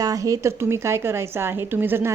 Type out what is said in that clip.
आहे. तर तुम्ही काय करायचं आहे, तुम्ही जर